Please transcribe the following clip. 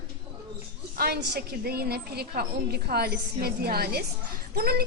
Aynı şekilde yine plica umbilicalis medialis. Bunun